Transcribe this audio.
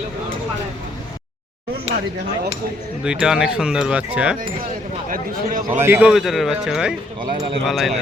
দুইটা অনেক সুন্দর বাচ্চা। কি কবুতরের বাচ্চা ভাই? গলাই।